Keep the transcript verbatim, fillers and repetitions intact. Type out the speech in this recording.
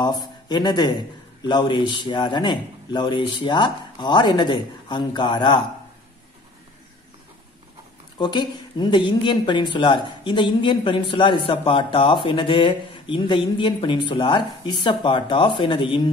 என்னது? லௌரேஷியா தானே? லௌரேஷியா ஆர் என்னது? அங்காரா. ஓகே, இந்த இந்தியன் பெனின்சுலார், இந்த Indian peninsular is a part of என்னது? இந்த Indian peninsular is a part of என்னது?